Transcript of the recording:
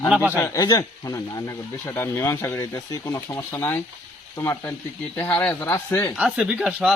এই যে শোনেন, আপনাদের বিষয়টা মীমাংসা করে দিতেছি, কোনো সমস্যা নাই। তোমার টাইম কি 2500 আছে? আছে, বিকাশ।